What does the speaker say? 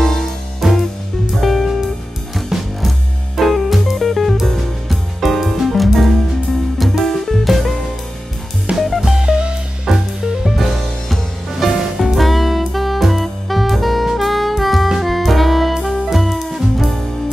(no speech)